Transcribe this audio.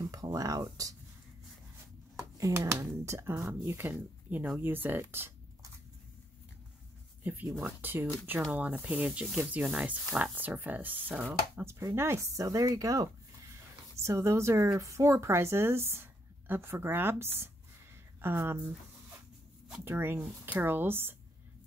Pull out, and you can, you know, use it if you want to journal on a page. It gives you a nice flat surface, so that's pretty nice. So there you go. So those are four prizes up for grabs during Carol's.